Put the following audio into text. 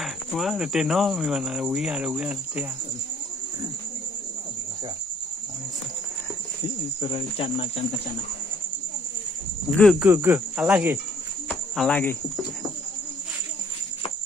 ဝါ တတဲနီတမံၤဘၣ်နၤ ဝံၤအါဒီးဝံၤအါတဲ ကနၤ ကနၤ ကနၤ Good, good, good. I like it. I like it.